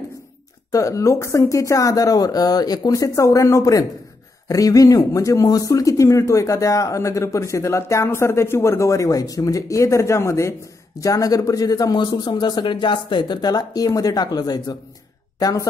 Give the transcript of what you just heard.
तर लोकसंख्येच्या आधारावर 1994 पर्यंत रेव्हेन्यू म्हणजे महसूल किती मिळतो एखाद्या नगर परिषदेला, त्यानुसार त्याची वर्गवारी व्हायची. म्हणजे ए दर्जामध्ये ज्या नगर परिषदेचा महसूल समजा सगळ्यात जास्त आहे तर त्याला ए मध्ये टाकलं जायचं. त्यानुसार.